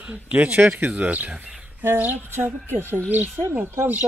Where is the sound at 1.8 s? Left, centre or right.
Right.